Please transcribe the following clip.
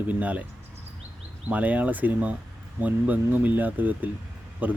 പിന്നാലെ മലയാള സിനിമ മുൻപെങ്ങുമില്ലാത്ത വിധത്തിൽ.